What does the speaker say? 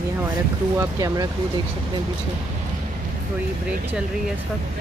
ये हमारा क्रू, आप कैमरा क्रू देख सकते हैं पीछे। थोड़ी ब्रेक चल रही है इस वक्त।